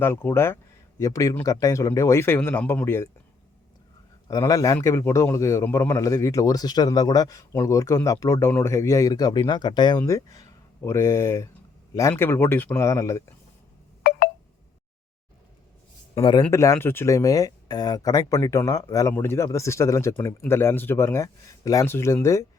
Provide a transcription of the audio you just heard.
கூட எப்படி இருக்குன்னு கரெக்டாக சொல்ல முடியாது. ஒய்ஃபை வந்து நம்ப முடியாது. அதனால் லேண்ட் கேபிள் போடுறது உங்களுக்கு ரொம்ப ரொம்ப நல்லது. வீட்டில் ஒரு சிஸ்டம் இருந்தால் கூட உங்களுக்கு ஒர்க்கு வந்து அப்லோட் டவுன்லோட் ஹெவியாக இருக்குது அப்படின்னா கட்டாயம் வந்து ஒரு லேண்ட் கேபிள் போட்டு யூஸ் பண்ணுங்க, அதான் நல்லது. நம்ம ரெண்டு லேண்ட் சுவிட்ச்லேயுமே கனெக்ட் பண்ணிட்டோம்னா வேலை முடிஞ்சுது. அப்போ தான் சிஸ்டத்தெல்லாம் செக் பண்ணி இந்த லேண்ட் சுவிட்சை பாருங்கள். இந்த லேண்ட் சுவிட்ச்லேருந்து.